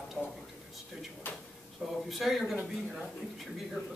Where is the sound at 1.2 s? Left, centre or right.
Left.